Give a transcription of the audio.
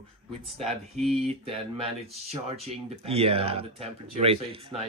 withstand heat and manage charging depending on the temperature. Great. So it's nice.